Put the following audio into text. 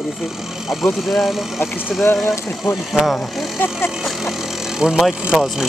አጎት ደህና ነው? አክስት ደህና ናት? When Mike calls me.